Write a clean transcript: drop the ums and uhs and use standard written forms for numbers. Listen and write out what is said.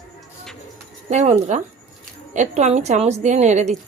দেখুন বন্ধুরা, একটু আমি চামচ দিয়ে নেড়ে দিচ্ছি।